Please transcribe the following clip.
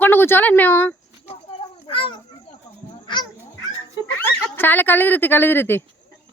కొండ కూర్చోవాలండి మేము. చాలా కళ్ళు తిరుగుతాయి, కళ్ళు తిరుగుతాయి.